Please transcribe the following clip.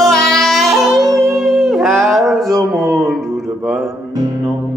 I have someone to depend on.